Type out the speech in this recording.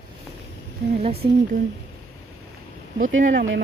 Lasing dun. Buti na lang may